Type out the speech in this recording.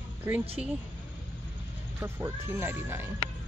Grinchy for $14.99.